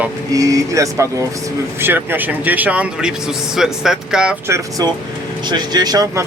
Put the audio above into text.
I ile spadło? W sierpniu 80, w lipcu setka, w czerwcu 60, no.